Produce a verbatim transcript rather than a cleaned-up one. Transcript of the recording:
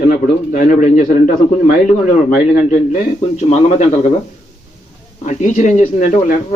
చిన్నప్పుడు దానిప్పుడు ఏం చేశారంటే అతను కొంచెం మైల్డ్గా ఉండేవాడు. మైల్డ్గా అంటే అంటే కొంచెం మందమతి అంటారు కదా. ఆ టీచర్ ఏం చేసిందంటే ఒక లెటర్.